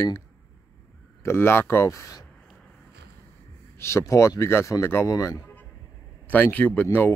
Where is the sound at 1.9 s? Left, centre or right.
Left.